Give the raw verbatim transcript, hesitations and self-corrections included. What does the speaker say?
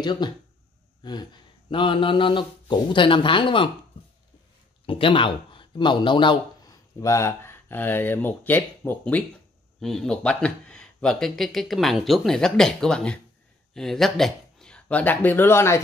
Trước này, à, nó nó nó nó cũ thêm năm tháng đúng không? Cái màu cái màu nâu nâu và à, một chép, một mít, một bách này, và cái cái cái cái màn trước này rất đẹp các bạn nha, rất đẹp. Và đặc biệt đôi loa này.